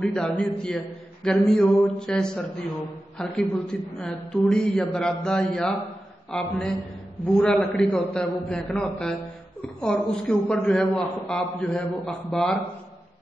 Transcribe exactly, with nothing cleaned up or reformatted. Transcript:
डालनी होती है, गर्मी हो चाहे सर्दी हो, हल्की फुल्की तूड़ी या बरादा या आपने बूरा लकड़ी का होता है वो फेंकना होता है और उसके ऊपर जो है वो आप जो है वो अखबार।